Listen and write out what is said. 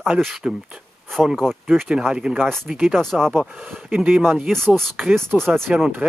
Alles stimmt von Gott durch den Heiligen Geist. Wie geht das aber? Indem man Jesus Christus als Herrn und Retter